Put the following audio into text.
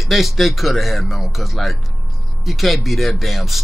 They could have had known, because, like, you can't be that damn.